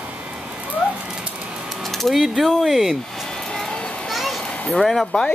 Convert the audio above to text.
What are you doing? You're riding a bike?